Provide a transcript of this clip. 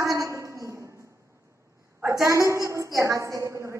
कहानी लिखनी है। अचानक ही उसके हाथ से कुल्हड़।